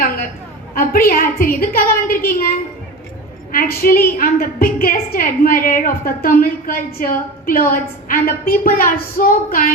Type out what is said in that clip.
அப்படியா? சரி, எதுக்காக வந்திருக்கீங்க? Actually, I'm the biggest admirer of the Tamil culture, clothes, and the people are so kind.